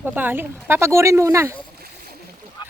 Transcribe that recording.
Babali. Papagurin muna.